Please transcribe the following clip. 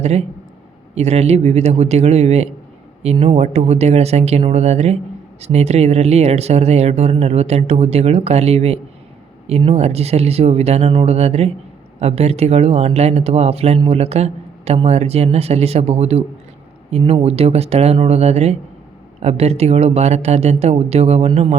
ಇದರಲ್ಲಿ ವಿವಿಧ ಹುದ್ದೆಗಳು ಇವೆ. ಇನ್ನು ಒಟ್ಟು ಹುದ್ದೆಗಳ ಸಂಖ್ಯೆ ನೋಡೋದಾದರೆ ಸ್ನೇಹಿತರೆ, ಇದರಲ್ಲಿ 2248 ಹುದ್ದೆಗಳು ಖಾಲಿ ಇವೆ. ಇನ್ನು ಅರ್ಜಿ ಸಲ್ಲಿಸುವ ವಿಧಾನ ನೋಡೋದಾದರೆ, ಅಭ್ಯರ್ಥಿಗಳು ಆನ್ಲೈನ್ ಅಥವಾ ಆಫ್ಲೈನ್ ಮೂಲಕ ತಮ್ಮ ಅರ್ಜಿಯನ್ನು ಸಲ್ಲಿಸಬಹುದು. ಇನ್ನು ಉದ್ಯೋಗ ಸ್ಥಳ ನೋಡೋದಾದರೆ, ಅಭ್ಯರ್ಥಿಗಳು ಭಾರತಾದ್ಯಂತ ಉದ್ಯೋಗವನ್ನು.